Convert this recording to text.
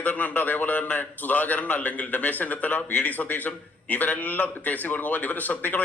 മുരളീധരനുണ്ട്, അതേപോലെ തന്നെ സുധാകരൻ, അല്ലെങ്കിൽ രമേശ് ചെന്നിത്തല, VD Satheesan, ഇവരെല്ലാം, KC Venugopal, ഇവർ ശ്രദ്ധിക്കണം.